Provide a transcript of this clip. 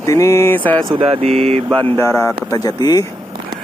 Ini saya sudah di Bandara Kertajati.